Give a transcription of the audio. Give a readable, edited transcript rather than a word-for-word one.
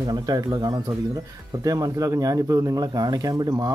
Connect ആയിട്ടുള്ളത് കാണാൻ സാധിക്കുന്നുണ്ട്. പ്രത്യേകം മനസ്സിലാക്കാൻ, ഞാനിപ്പോൾ നിങ്ങളെ കാണിക്കാൻ വേണ്ടി.